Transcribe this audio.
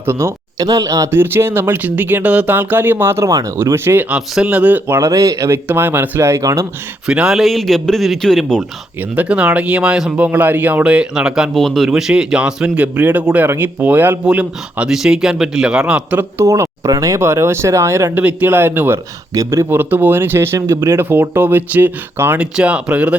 നടത്തുന്നു. എന്നാൽ തീർച്ചയായും നമ്മൾ ചിന്തിക്കേണ്ടത് താൽക്കാലികം മാത്രമാണ്. ഒരുപക്ഷെ അഫ്സലിനത് വളരെ വ്യക്തമായി മനസ്സിലായി കാണും. ഫിനാലെയിൽ ഗബ്രി തിരിച്ചു വരുമ്പോൾ എന്തൊക്കെ നാടകീയമായ സംഭവങ്ങളായിരിക്കും അവിടെ നടക്കാൻ പോകുന്നത്. ഒരുപക്ഷെ ജാസ്മിൻ ഗബ്രിയുടെ കൂടെ ഇറങ്ങിപ്പോയാൽ പോലും അതിശയിക്കാൻ പറ്റില്ല. കാരണം അത്രത്തോളം പ്രണയപരവശരായ രണ്ട് വ്യക്തികളായിരുന്നു ഇവർ. ഗബ്രി പുറത്തു പോയതിനു ശേഷം ഗബ്രിയുടെ ഫോട്ടോ വെച്ച് കാണിച്ച പ്രകൃതം.